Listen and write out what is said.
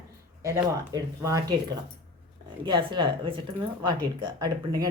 ഇല വാട്ടിയെടുക്കണം. ഗ്യാസിൽ വെച്ചിട്ടൊന്ന് വാട്ടിയെടുക്കുക. അടുപ്പുണ്ടെങ്കിൽ.